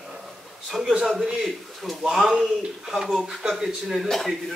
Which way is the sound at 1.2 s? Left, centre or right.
Centre.